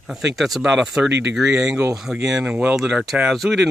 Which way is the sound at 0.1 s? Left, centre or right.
Centre.